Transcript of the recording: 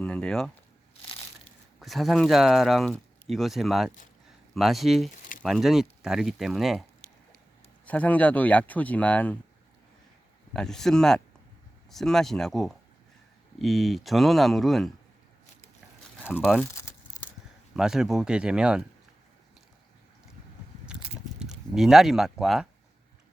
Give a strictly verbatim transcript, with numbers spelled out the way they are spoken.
있는데요. 그 사상자랑 이것의 맛, 맛이 완전히 다르기 때문에 사상자도 약초지만 아주 쓴맛, 쓴맛이 나고, 이 전호나물은 한번 맛을 보게 되면 미나리 맛과